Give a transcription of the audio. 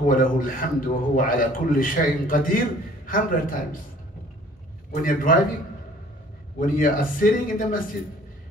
Walahu alhamdu wa huwa ala kulli shay'in qadir 100 times. When you're driving, when you are sitting in the masjid,